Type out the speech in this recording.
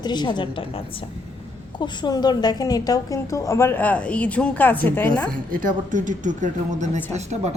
30,000 টাকা। আচ্ছা, খুব সুন্দর দেখেন, এটাও কিন্তু আবার এই ঝুমকা আছে, তাই না? হ্যাঁ, এটা আবার 22 ক্যারেটের মধ্যে নেকলেসটা, বাট।